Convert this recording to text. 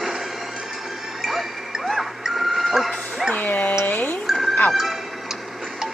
Okay. Ow.